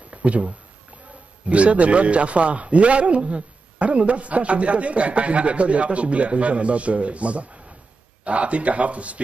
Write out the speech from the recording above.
Which one? You said they brought Jafar. Yeah, I don't know. I don't know. That should be their position on that matter. I think I have to speak.